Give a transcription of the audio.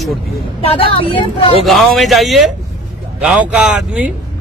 छोड़ दीजिए। दादा, पीएम वो गांव में जाइए, गांव का आदमी।